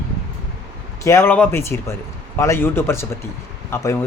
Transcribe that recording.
கேவலமாக பேசியிருப்பார் பல யூடியூபர்ஸை பற்றி. அப்போ இவங்க.